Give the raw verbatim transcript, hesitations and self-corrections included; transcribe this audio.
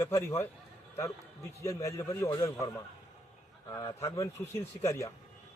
Referee হয়, তার BCCI match referee Ajay Verma, আহ, থাকবেন সুশীল শিকারিয়া।